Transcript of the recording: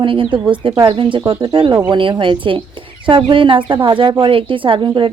কিন্তু বুঝতে পারবেন যে কতটা লোভনীয় হয়েছে। সবগুলি নাস্তা ভাজার পরে একটি সার্ভিং প্লেট।